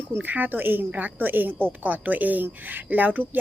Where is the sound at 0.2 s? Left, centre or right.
Right.